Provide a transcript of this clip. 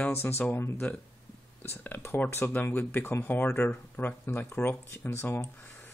And so on, the parts of them will become harder, like rock and so on.